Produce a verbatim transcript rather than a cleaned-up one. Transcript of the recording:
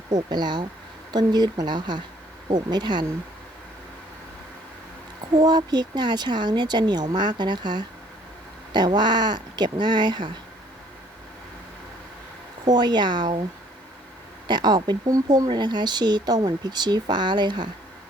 ปลูกไปแล้ว ต้นยืดหมดแล้วค่ะ ปลูกไม่ทัน คั่วพริกงาช้างเนี่ยจะเหนียวมากนะคะ แต่ว่าเก็บง่ายค่ะ คั่วยาว แต่ออกเป็นพุ่มๆเลยนะคะ ชี้ตรงเหมือนพริกชี้ฟ้าเลยค่ะ